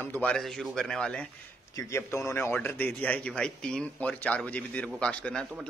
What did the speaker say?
हम दोबारा से शुरू करने वाले हैं, क्योंकि अब तो उन्होंने ऑर्डर दे दिया है कि भाई 3 और 4 बजे भी तेरे को कास्ट करना है, तो।